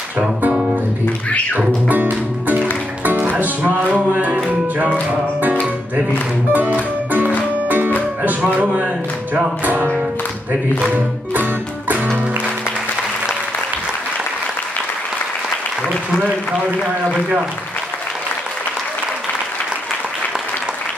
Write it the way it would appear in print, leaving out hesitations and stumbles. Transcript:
Ճամփան դեպի տուն, նշմարում են ճամփան դեպի տուն, նշմարում են ճամփան դեպի տուն։ Ողջունել Կարինե Հայրապետյան։